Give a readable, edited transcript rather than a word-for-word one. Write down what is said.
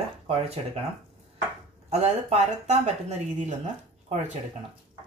കുഴച്ചെടുക്കണം. അതായത് പരത്താൻ പറ്റുന്ന രീതിയിലൊന്ന് കുഴച്ചെടുക്കണം.